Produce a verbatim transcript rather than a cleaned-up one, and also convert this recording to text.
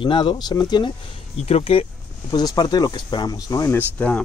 Se mantiene y creo que pues es parte de lo que esperamos, ¿no? En esta.